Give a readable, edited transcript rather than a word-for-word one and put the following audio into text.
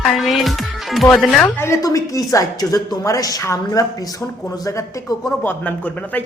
I mean বদনাম। তাইলে তুমি কি চাইছো যে তোমার সামনে বা পিছন কোনো জায়গার থেকে কোনো বদনাম করবে না, তাই?